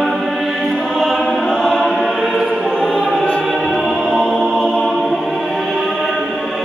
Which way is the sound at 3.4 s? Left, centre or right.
Centre.